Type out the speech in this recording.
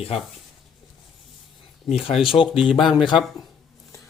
ครับ มีใครโชคดีบ้างไหมครับ